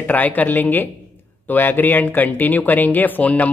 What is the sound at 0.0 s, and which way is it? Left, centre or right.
Speech, left.